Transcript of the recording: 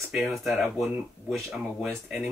Experience that I wouldn't wish on my worst enemy.